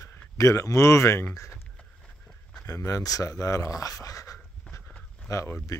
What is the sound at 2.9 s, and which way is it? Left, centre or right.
Speech, left.